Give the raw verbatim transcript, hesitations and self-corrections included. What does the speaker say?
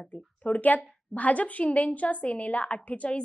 थोडक्यात भाजप शिंदेच्या सेनेला अठ्ठेचाळीस.